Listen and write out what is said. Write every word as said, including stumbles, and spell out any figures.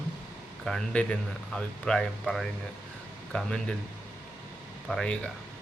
കണ്ടിരുന്ന് അഭിപ്രായം പറഞ്ഞ് കമൻറ്റിൽ പറയുക.